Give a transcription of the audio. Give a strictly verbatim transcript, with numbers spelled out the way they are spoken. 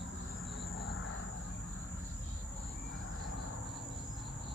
(no speech)